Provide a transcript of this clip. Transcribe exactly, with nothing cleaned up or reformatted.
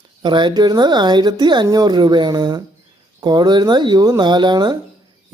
Rate വരുന്നത് ആയിരത്തി അഞ്ഞൂറ് രൂപയാണ്. കോഡ് വരുന്നത് യു നാലാണ്.